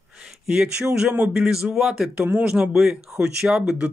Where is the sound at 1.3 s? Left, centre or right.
Centre.